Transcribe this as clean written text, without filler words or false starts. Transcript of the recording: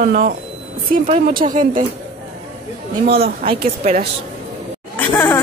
No, siempre hay mucha gente. Ni modo, hay que esperar.